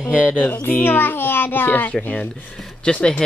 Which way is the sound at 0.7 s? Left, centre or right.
Left.